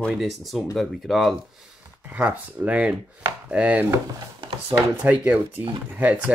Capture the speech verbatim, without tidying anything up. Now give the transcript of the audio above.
This and something that we could all perhaps learn. Um, so we'll take out the headset.